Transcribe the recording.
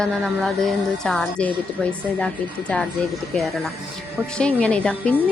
നമ്മളത് എന്തോ ചാർജ് ചെയ്തിട്ട് പൈസ ഇതാക്കിയിട്ട് ചാർജ് ചെയ്തിട്ട് കയറണം. പക്ഷേ ഇങ്ങനെ ഇതാ. പിന്നെ.